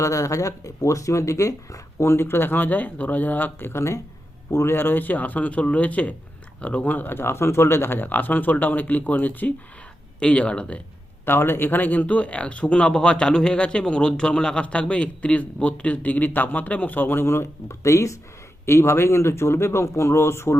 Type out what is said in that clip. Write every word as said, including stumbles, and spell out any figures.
দেখা যাক পশ্চিমের দিকে কোন দিকটা দেখানো যায়। ধরা যাক এখানে পুরুলিয়া রয়েছে, আসানসোল রয়েছে, রঘুনাথ, আচ্ছা আসানসোলটা দেখা যাক। আসানসোলটা আমরা ক্লিক করে নিচ্ছি এই জায়গাটাতে। তাহলে এখানে কিন্তু শুকনো আবহাওয়া চালু হয়ে গেছে এবং রোদ ঝলমলে আকাশ থাকবে, একত্রিশ বত্রিশ ডিগ্রি তাপমাত্রা এবং সর্বনিম্ন তেইশ, এইভাবেই কিন্তু চলবে এবং পনেরো ষোলো।